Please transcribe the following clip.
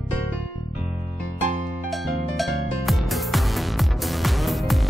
(no speech)